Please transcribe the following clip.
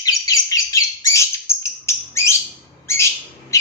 (no speech)